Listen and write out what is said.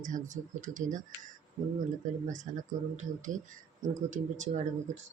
झाकझूक होत होते ना, म्हणून म्हणलं पहिले मसाला करून ठेवते. पण कोथिंबीरची वाट बघत.